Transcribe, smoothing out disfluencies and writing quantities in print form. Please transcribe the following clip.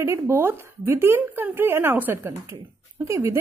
Both within country and outside country. Okay, within.